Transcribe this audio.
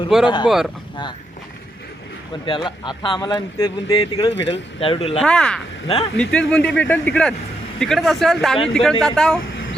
बरोबर. हा, पण त्याला आता आम्हाला नितेश बुंदे तिकडेच भेटेल त्यावेळेला. हा. ना. नितेश बुंदे भेटेल तिकडच, तिकडच असेल तर आम्ही तिकडच जात आहो.